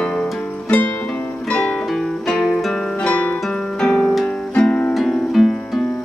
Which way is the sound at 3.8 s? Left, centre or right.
Centre.